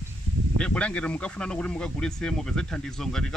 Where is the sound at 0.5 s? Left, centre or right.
Centre.